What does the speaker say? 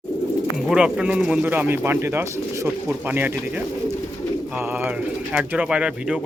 Good afternoon বন্ধুরা, আমি বান্টি দাস, সোদপুর পানিহাটি থেকে। আর একজোড়া পায়রা ভিডিও।